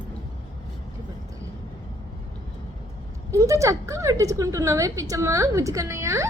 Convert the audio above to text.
ఇంత చక్కగా పెట్టించుకుంటున్నావే పిచ్చమ్మ బుజ్జికన్నయ్య.